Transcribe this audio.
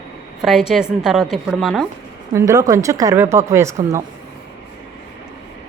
Fry చేసిన తర్వాత ఇప్పుడు మనం ఇందులో కొంచెం కరివేపాకు వేసుకుందాం.